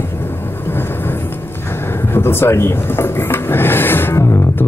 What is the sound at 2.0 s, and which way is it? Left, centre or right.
Drawer open or close, left.